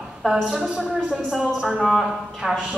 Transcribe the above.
Service workers themselves are not cash.